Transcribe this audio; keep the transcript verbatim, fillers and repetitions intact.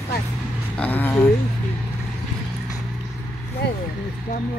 Ah. Sí, sí. Estamos.